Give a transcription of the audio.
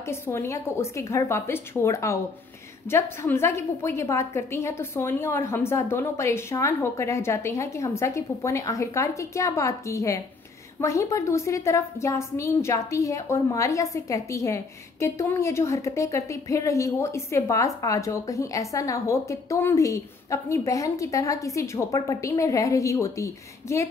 कि सोनिया को उसके घर वापस छोड़ आओ। जब हमज़ा की फुप्पो ये बात करती हैं तो सोनिया और हमज़ा दोनों परेशान होकर रह जाते हैं कि हमज़ा की फुप्पो ने आखिरकार की क्या बात की है। वहीं पर दूसरी तरफ यास्मीन जाती है और मारिया से कहती है कि तुम ये जो हरकतें करती फिर रही हो इससे बाज आ जाओ, कहीं ऐसा ना हो कि तुम भी अपनी बहन की तरह किसी झोपड़पट्टी में रह रही होती। ये।